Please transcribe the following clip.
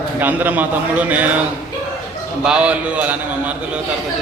ఇంకా అందరూ మా తమ్ముడు, నేను, బావాళ్ళు, అలానే మా మరుదులు, తర్వాత.